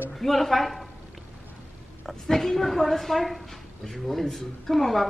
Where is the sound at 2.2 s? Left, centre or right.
Centre.